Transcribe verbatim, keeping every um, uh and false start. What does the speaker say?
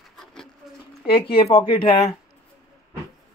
एक ये पॉकेट है।